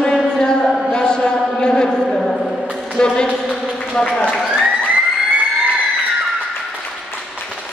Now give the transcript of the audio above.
Даша Яворська, Донецьк, Спартак.